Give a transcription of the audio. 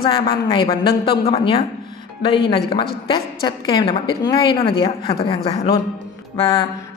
Da ban ngày và nâng tông các bạn nhé. Đây là gì, các bạn sẽ test chất kem là bạn biết ngay nó là gì ạ, hàng thật hàng giả luôn. Và.